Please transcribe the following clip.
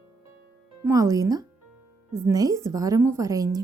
Малина, з неї зваримо варення.